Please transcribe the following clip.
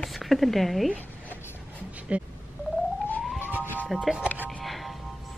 For the day. That's it.